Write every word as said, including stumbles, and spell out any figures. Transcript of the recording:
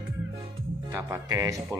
Kita pakai sepuluh.